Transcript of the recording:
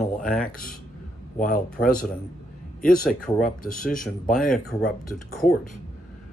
Acts while president is a corrupt decision by a corrupted court.